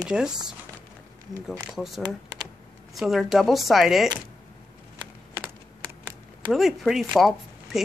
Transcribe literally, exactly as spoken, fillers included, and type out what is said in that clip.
Let me go closer. So they're double-sided. Really pretty fall paper.